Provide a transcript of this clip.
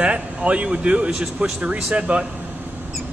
All you would do is just push the reset button.